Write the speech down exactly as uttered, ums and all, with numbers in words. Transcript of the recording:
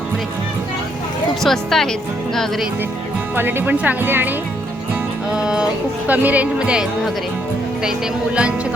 बापरे. खूप स्वस्त आहेत घागरे इथे. क्वालिटी पण चांगली आणि अं, खूप कमी रेंजमध्ये आहेत घागरे. तर इथे मुलांचे.